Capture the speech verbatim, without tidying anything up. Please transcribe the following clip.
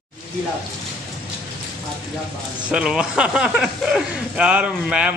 सलमान यार मैं।